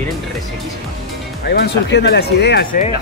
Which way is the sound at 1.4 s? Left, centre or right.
Left.